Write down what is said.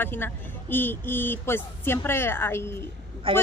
Página y pues siempre hay.